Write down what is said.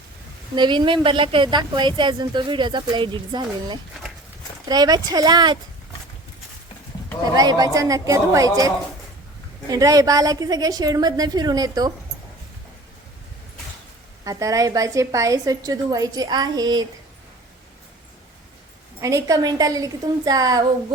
नवीन मेंबरला काही दाखवायचं, अजून तो व्हिडिओच आपला एडिट झालेला नाही. रायबा छलात. तर रायबाच्या नक्क्या धुवायचेत आणि रायबा आला की सगळ्या शेडमधनं फिरून येतो. आता रायबाचे पाय स्वच्छ धुवायचे आहेत. आणि एक कमेंट आलेली की तुमचा.